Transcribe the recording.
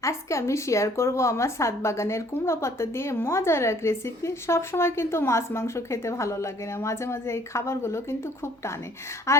আজকে আমি শেয়ার করব আমার ছাদ বাগানের কুমড়ো পাতা দিয়ে মজার এক রেসিপি। সব সময় কিন্তু মাছ মাংস খেতে ভালো লাগে না, মাঝে মাঝে এই খাবারগুলো কিন্তু খুব টানে। আর